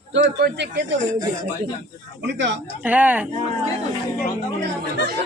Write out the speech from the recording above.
তো কইতে কে তো। হ্যাঁ।